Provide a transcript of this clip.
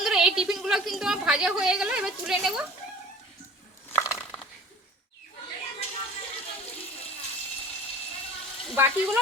এই টিফিনগুলো কিন্তু আমার ভাজা হয়ে গেল, এবার তুলে নেব। বাকিগুলো।